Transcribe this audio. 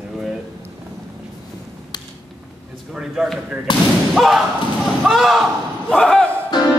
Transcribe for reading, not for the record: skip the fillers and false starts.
Do it. It's pretty dark up here, guys. Ah! Ah!